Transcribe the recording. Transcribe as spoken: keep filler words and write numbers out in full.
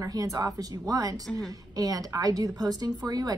or hands off as you want. Mm-hmm. And I do the posting for you. I